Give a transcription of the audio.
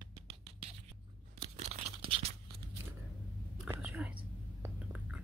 Close your eyes.